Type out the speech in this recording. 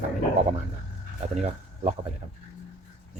พอประมาณแล้วตัวนี้ก็ล็อกเข้าไปเลยครับ